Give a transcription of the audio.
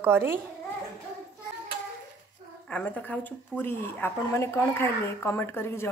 କରି। ଆମେ ତ ଖାଉଛୁ ପୁରୀ, ଆପଣମାନେ କ'ଣ ଖାଇଲେ କମେଣ୍ଟ କରିକି।